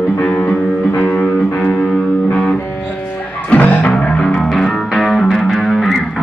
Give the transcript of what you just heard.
(no speech)